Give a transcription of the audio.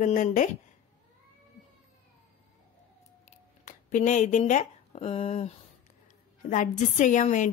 പിന്നെ ഇതിന്റെ ഇത് അഡ്ജസ്റ്റ് ചെയ്യാൻ വേണ്ടി.